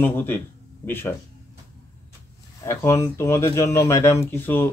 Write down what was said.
অনুভূতির বিষয়। এখন তোমাদের জন্য ম্যাডাম কিছু